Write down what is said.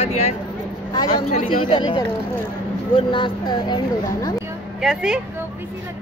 दिया है। आज हम मौसी जी पहले चलो, फिर वो नाश्ता एंड हो रहा है ना। कैसी?